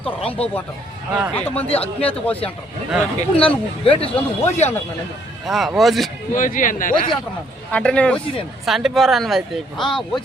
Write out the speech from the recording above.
రాంబాబు అంటారు, కొంతమంది అజ్ఞాతవాసి అంటారు. ఇప్పుడు నన్ను లేటెస్ట్ అందరూ ఓజీ అన్నారు నన్ను. ఓజీ. ఓజీ అన్నారు. ఓజీ అంటారు నన్ను. అంటే నువ్వు ఓజీ నేను. సంటి పోరాని అయితే ఇప్పుడు. ఓజీ.